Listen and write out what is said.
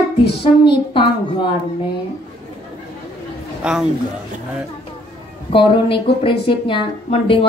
Disengi tanggane. Tanggane. Korun niku prinsipnya mending.